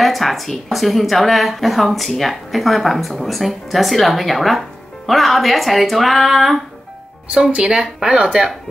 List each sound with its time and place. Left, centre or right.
0.0 s a woman's voice: centre
7.5 s speech: right